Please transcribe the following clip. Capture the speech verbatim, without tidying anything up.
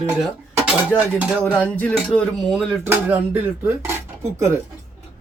വരിക ബജാജിന്റെ ഒരു അഞ്ച് ലിറ്റർ, ഒരു മൂന്ന് ലിറ്റർ, ഒരു രണ്ട് ലിറ്റർ കുക്കർ.